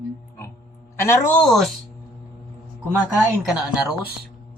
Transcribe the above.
Oh. Ana Rose! Kumakain ka na, Ana Rose?